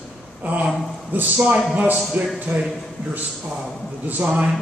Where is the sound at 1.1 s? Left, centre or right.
Right.